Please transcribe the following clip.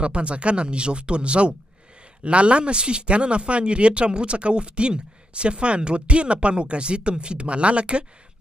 Fitondram-panjakana amin'izao fotoana izao. Lalàna sy fifidianana ahafahan'ny rehetra mirotsaka hofidiana sy ahafahan'ireo tena mpanao gazety mifidy malalaka.